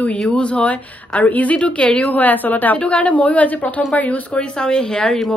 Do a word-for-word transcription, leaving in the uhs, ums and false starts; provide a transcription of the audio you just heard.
Use হয় আৰু easy to কেৰিও হয় আচলতে। সেইটো কাৰণে ময়ো আজি প্ৰথমবাৰ ইউজ কৰি চাওঁ এই হেয়াৰ।